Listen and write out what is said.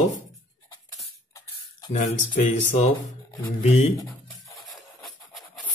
Null space of B.